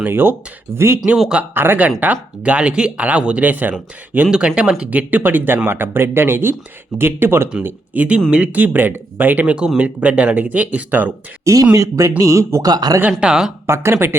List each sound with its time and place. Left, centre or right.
0.0 s speech: right
1.1 s speech: centre
1.5 s speech: right
2.4 s speech: centre
4.3 s speech: centre; by 7.5 s right
7.9 s speech: right
11.4 s speech: right
13.1 s speech: centre
13.7 s speech: right